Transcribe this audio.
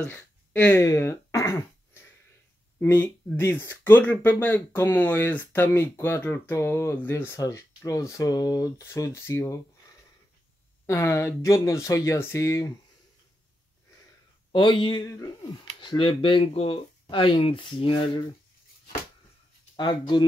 Discúlpeme cómo está mi cuarto desastroso, sucio. Yo no soy así. Hoy le vengo a enseñar algunos.